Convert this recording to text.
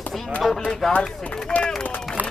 Sin doblegarse.